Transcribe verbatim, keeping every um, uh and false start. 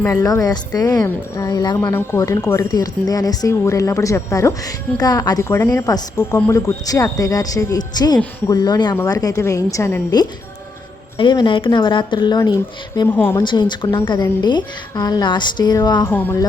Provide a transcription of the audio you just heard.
మెడలో వేస్తే ఇలాగ మనం కోరిన కోరిక తీరుతుంది అనేసి ఊరు వెళ్ళినప్పుడు చెప్పారు. ఇంకా అది కూడా నేను పసుపు కొమ్ములు గుచ్చి అత్తయ్య గారి చేతి ఇచ్చి గుళ్ళోని అమ్మవారికి అయితే వేయించానండి. అలాగే వినాయక నవరాత్రుల్లోని మేము హోమం చేయించుకున్నాం కదండి. లాస్ట్ ఇయర్ ఆ హోమంలో.